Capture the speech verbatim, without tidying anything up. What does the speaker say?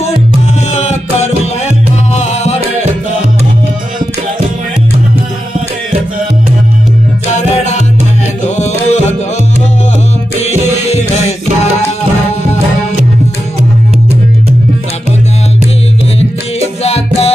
करूं मैं आरत, करूं मैं आरत, चरणा ने धो धो पीवे सा। शब्द विवेकी।